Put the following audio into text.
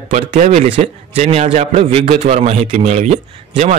ભરતી આવેલી છે, જેની આજે આપણે વિગતવાર માહિતી મેળવીએ. જેમાં